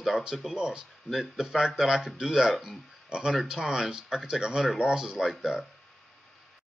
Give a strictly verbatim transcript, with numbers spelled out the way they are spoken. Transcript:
Out, took a loss. And the fact that I could do that a hundred times, I could take a hundred losses like that.